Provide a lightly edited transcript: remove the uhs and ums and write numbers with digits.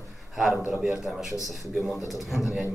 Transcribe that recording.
Három darab értelmes összefüggő mondatot mondani egy.